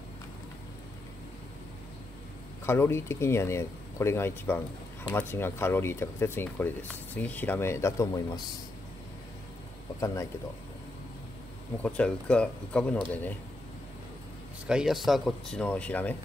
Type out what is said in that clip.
カロリー的にはね、これが一番、ハマチがカロリー高くて、次これです。次ヒラメだと思います。わかんないけど。もうこっちは浮かぶのでね、使いやすさはこっちのヒラメ。